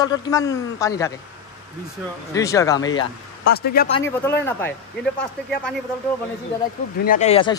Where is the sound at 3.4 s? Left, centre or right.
Left.